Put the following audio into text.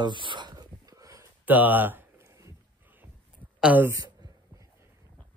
Of.